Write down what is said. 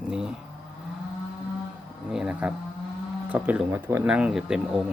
นี้ นี่นะครับ ก็เป็นหลวงพ่อทวดนั่งอยู่เต็มองค์